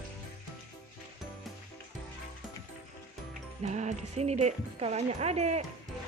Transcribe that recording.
Nah, di sini, Dek, skalanya Adek.